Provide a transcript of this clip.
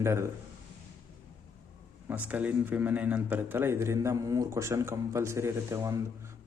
ಜೆಂಡರ್ದು ಮಸ್ಕಲಿನ್, ಫಿಮಿನೈನ್ ಅಂತ ಬರುತ್ತಲ್ಲ, ಇದರಿಂದ ಮೂರು ಕ್ವಶನ್ ಕಂಪಲ್ಸರಿ ಇರುತ್ತೆ. ಒಂದು.